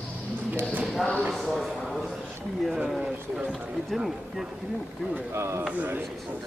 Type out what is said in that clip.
He didn't do it. He didn't do it.